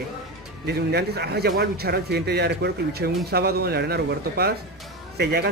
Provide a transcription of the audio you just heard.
Desde un día antes, ah, ya voy a luchar al siguiente día. Recuerdo que luché un sábado en la Arena Roberto Paz. Se llega.